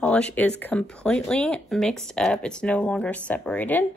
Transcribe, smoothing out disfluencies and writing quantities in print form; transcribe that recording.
Polish is completely mixed up. It's no longer separated.